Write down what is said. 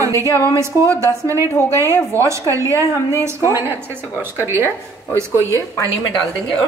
देखिए अब हम इसको 10 मिनट हो गए हैं, वॉश कर लिया है हमने इसको। मैंने अच्छे से वॉश कर लिया है और इसको ये पानी में डाल देंगे। और